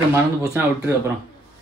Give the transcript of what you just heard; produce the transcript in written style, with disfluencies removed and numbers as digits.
மறந்து போச்சுன்னா விட்டுரு அப்புறம்.